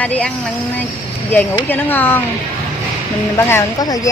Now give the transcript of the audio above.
Đi ăn về ngủ cho nó ngon. Mình ban ngày mình có thời gian.